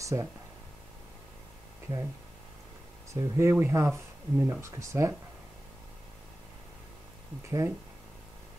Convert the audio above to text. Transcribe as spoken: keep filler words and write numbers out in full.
Cassette. Okay, so here we have a Minox cassette. Okay.